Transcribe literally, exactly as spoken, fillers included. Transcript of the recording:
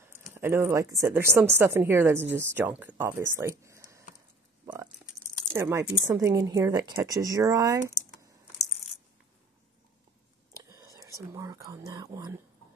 I know, like I said, there's some stuff in here that's just junk, obviously. But there might be something in here that catches your eye. There's a mark on that one.